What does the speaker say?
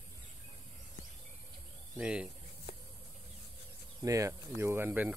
นี่ เนี่ยอยู่กันเป็น